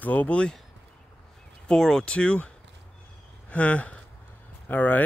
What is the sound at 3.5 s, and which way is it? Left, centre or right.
Speech, left.